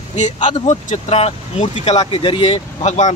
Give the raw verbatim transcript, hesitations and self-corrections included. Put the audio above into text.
ये अद्भुत चित्रण मूर्तिकला के जरिए भगवान।